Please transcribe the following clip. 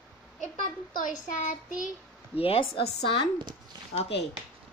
Ipantoy sa ati. Yes, a son. Okay.